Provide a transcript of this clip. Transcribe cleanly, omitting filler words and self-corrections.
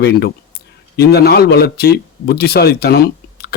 வேண்டும். இந்த நாள் வளர்ச்சி, புத்திசாலித்தனம்,